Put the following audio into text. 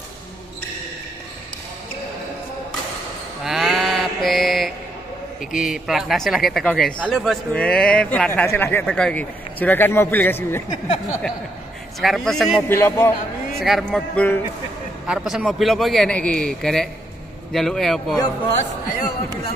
Apik. Iki pelatnase lagi teko, guys. Halo bosku. Pelatnase lagi teko iki. Juragan mobil, guys iki. Sekarang pesen mobil apa? Sekarang mobil arep pesen mobil apa iki enek iki? Garek njaluke apa? Yo bos, ayo mobil.